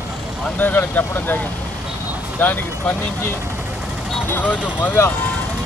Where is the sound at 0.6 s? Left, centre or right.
Left.